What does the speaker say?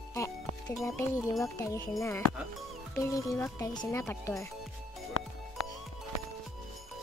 Etu la belly te rock thakise na. Ha? Belly te rock thakise na pathor.